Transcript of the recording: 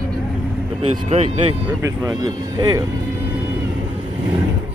That bitch straight, that bitch run good as hell.